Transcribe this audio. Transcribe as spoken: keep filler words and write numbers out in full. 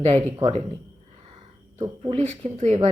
Diary করেনি। তো police কিন্তু এবার।